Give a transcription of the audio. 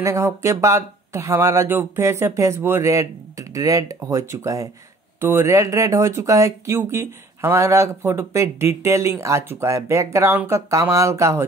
के बाद हमारा जो फेस है, फेस वो रेड रेड हो चुका है। तो रेड रेड हो चुका है क्योंकि हमारा फोटो पे डिटेलिंग आ चुका है, बैकग्राउंड का कमाल का हो।